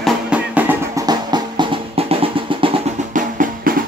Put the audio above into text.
(no speech)